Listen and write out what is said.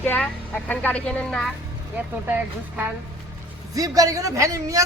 কে এখন গাড়ি কেনেন না, এতটা ঘুষ খান। জিপ গাড়ি কেন ভ্যান এমনি।